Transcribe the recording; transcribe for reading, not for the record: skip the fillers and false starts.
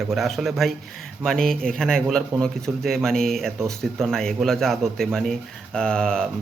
করে। আসলে ভাই মানে এখানে এগুলার কোনো কিছুর যে মানে এত অস্তিত্ব নাই, এগুলা যে আদতে মানে।